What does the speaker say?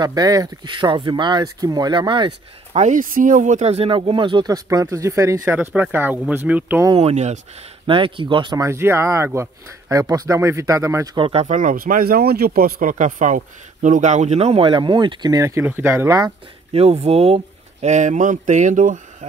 Aberto, que chove mais, que molha mais, aí sim eu vou trazendo algumas outras plantas diferenciadas para cá, algumas miltônias, né, que gostam mais de água. Aí eu posso dar uma evitada mais de colocar phalaenopsis, mas aonde eu posso colocar fal no lugar onde não molha muito, que nem naquele orquidário lá, eu vou mantendo